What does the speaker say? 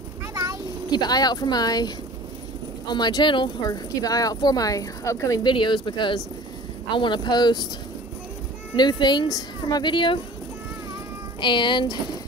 Bye-bye. Keep an eye out for on my channel, or keep an eye out for my upcoming videos, because I want to post new things for my video. And